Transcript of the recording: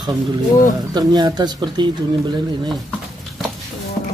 Alhamdulillah. Ternyata seperti itu nyembelih ini.